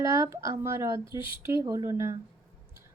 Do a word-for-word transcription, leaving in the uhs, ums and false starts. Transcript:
লাভ আমার অদৃষ্টে হলো না।